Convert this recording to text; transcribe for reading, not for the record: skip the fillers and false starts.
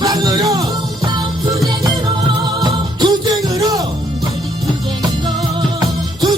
빵으로 투쟁으로. 투쟁으로. 투쟁으로.